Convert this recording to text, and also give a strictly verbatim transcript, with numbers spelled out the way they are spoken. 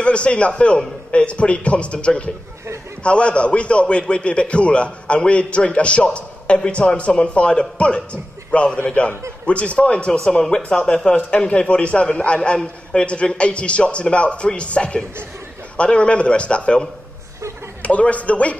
You've ever seen that film, it's pretty constant drinking. However, we thought we'd, we'd be a bit cooler and we'd drink a shot every time someone fired a bullet rather than a gun, which is fine till someone whips out their first M K forty-seven and, and they get to drink eighty shots in about three seconds. I don't remember the rest of that film. Or the rest of the week.